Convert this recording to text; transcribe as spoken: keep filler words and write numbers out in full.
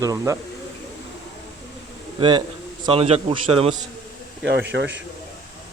Durumda. Ve salıncak burçlarımız yavaş yavaş.